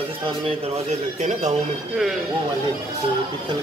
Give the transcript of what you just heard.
राजस्थान में दरवाजे लगते हैं ना गाँवों में, वो वाले तो पीतल।